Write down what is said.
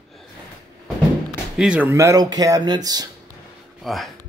These are metal cabinets.